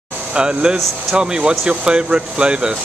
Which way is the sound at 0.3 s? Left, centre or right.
Centre.